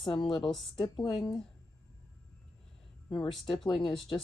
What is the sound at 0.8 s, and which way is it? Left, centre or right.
Speech, left.